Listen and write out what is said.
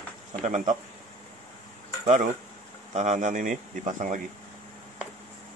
Sampai mentok. Baru tahanan ini dipasang lagi.